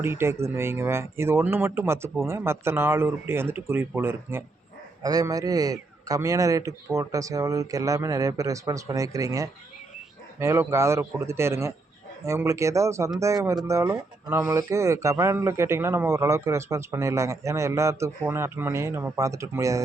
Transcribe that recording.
ஓடிக்கிட்டே இருக்குதுன்னு வைங்க. இது ஒன்று மட்டும் மற்ற பூங்க, மற்ற 4 உருப்படி வந்துட்டு குருவி பூவில் இருக்குங்க. அதே மாதிரி கம்மியான ரேட்டுக்கு போட்ட சேவல்களுக்கு எல்லாமே நிறைய பேர் ரெஸ்பான்ஸ் பண்ணியிருக்கிறீங்க. மேலும் உங்கள் ஆதரவு கொடுத்துட்டே இருங்க. உங்களுக்கு ஏதாவது சந்தேகம் இருந்தாலும் நம்மளுக்கு கமெண்டில் கேட்டிங்கன்னா நம்ம ஓரளவுக்கு ரெஸ்பான்ஸ் பண்ணிடலாங்க. ஏன்னா எல்லாத்துக்கும் ஃபோனையும் அட்டன் பண்ணி நம்ம பார்த்துட்டு இருக்க முடியாது.